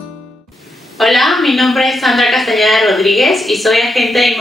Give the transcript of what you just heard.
Hola, mi nombre es Sandra Castañeda Rodríguez y soy agente.